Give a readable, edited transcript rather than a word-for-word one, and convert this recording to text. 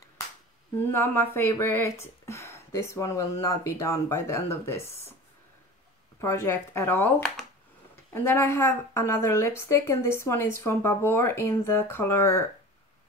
Not my favorite. This one will not be done by the end of this project at all. And then I have another lipstick, and this one is from Babor in the color